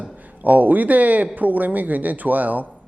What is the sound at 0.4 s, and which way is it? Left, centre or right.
Speech, right.